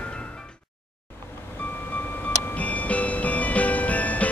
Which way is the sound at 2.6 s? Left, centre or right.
Left.